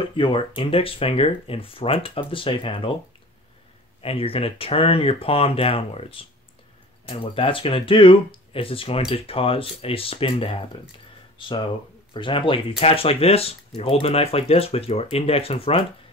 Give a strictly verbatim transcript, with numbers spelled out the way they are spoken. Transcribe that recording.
Put your index finger in front of the safe handle, and you're gonna turn your palm downwards. And what that's gonna do is it's going to cause a spin to happen. So, for example, like if you catch like this, you're holding the knife like this with your index in front,